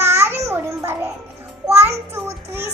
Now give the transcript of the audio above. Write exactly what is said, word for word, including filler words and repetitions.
കാര്യം കൂടിയും പറയാൻ. One two three.